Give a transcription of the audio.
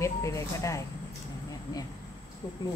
ม็ดไปเลยก็ได้ เนี่ยลูกๆ